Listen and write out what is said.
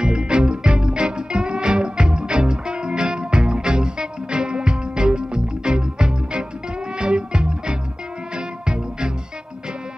(no speech)